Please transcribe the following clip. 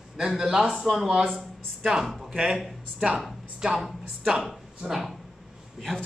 Then the last one was stump, okay? Stump, stump, stump. So now we have to